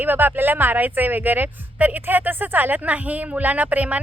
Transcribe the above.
बाबा आपल्याला मारायचं आहे वगैरे. तर इथे तसं चालत नाही. मुलांना प्रेमाने.